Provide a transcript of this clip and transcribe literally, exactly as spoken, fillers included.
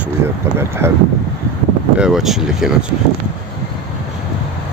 شوية بطبيعة الحال. ايوا هادشي اللي كاين.